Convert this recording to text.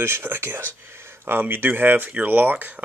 I guess. You do have your lock.